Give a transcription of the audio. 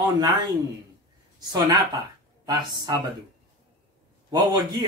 Online Sonata ta Sabado. Wawagi.